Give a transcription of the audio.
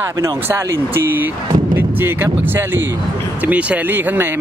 พี่น้องชาลิ้นจี่ ลิ้นจี่กับบักเชอรี่ จะมีเชอรี่ข้างใน